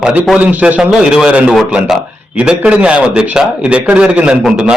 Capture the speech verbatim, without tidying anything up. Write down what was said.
పది polling station లో ఇరవై రెండు ఓట్లంట. ఇదెక్కడి న్యాయం అధ్యక్ష? ఇది ఎక్కడ జరిగింది అనుకుంటున్నారు?